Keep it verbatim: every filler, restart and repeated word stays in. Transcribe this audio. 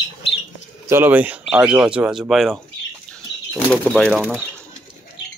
चलो भाई, आ जाओ, आ जाओ, आ जाओ, बाहर आओ तुम लोग तो, बाहर आओ ना।